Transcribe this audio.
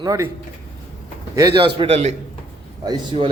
ನೋಡಿ, age ಹಾಸ್ಪಿಟಲ್ಲಿ ICU.